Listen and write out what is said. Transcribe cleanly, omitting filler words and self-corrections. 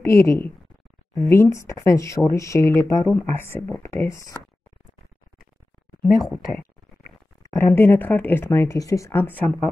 პირი, ვინც თქვენს შორის შეიძლება რომ არსებობდეს. მეხუთე. რამდენად ხართ ერთმანეთისთვის ამ სამყაროს.